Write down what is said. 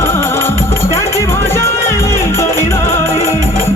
त्यांची भाषा एक निराळी.